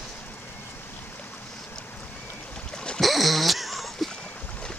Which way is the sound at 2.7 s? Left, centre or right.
Centre.